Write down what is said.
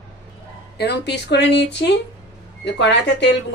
এরকম পিস করে নিয়েছি। কড়াইতে তেল।